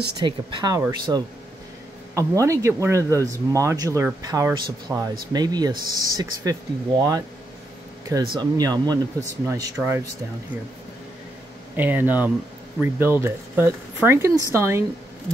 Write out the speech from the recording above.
Take a power, so I want to get one of those modular power supplies, maybe a 650 watt, because I'm wanting to put some nice drives down here and rebuild it. But Frankenstein